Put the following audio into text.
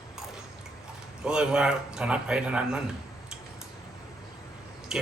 เขาเอิ้นว่าถนัดไผถนัดมัน